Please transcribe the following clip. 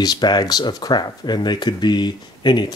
These bags of crap, and they could be anything.